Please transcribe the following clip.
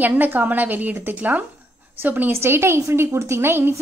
என்ன காமனாக வெளியே எடுத்துக்கலாம். ஸோ இப்போ நீங்கள் ஸ்ட்ரெயிட்டாக இன்ஃபினிட்டி கொடுத்தீங்கன்னா.